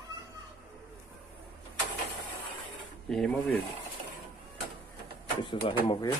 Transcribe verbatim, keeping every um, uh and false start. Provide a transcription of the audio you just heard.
E removido. Precisar remover.